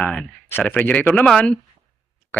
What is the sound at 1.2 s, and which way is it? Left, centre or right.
Speech, centre.